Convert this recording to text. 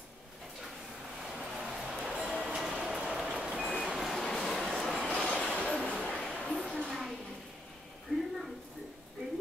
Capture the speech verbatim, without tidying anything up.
停車があります。車椅子、ベビ